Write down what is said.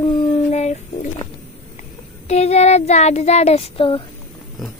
सुंदर फुल आहे. ते जरा जाड जाड असतो.